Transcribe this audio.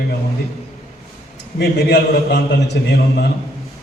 ఉంది. మీ మిర్యాలగూడ ప్రాంతం నుంచి నేనున్నాను.